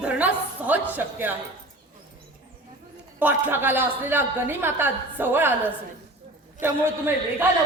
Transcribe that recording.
धरणं सहज शक्य आहे. पाठलागाला असलेला गनिम आता जवळ आलं असेल, त्यामुळे तुम्ही वेगानं.